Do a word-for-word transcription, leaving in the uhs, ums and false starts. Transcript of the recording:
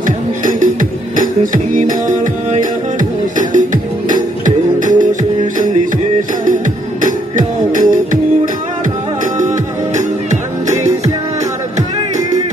江水从喜马拉雅流下，流过神圣的雪山，绕过布达拉，蓝天下的白云。